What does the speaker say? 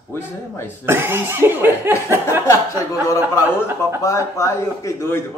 Pois é, mas eu não conhecia, ué. Chegou de uma hora pra outra, papai, pai, eu fiquei doido.